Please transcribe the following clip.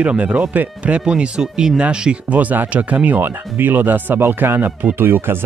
Širom Evrope prepuni su i naših vozača kamiona. Bilo da sa Balkana putuju ka